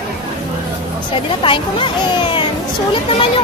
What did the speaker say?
Pwede na tayong kumain. Sulit naman yung